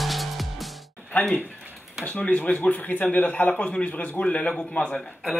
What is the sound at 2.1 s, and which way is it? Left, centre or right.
A man's voice, left.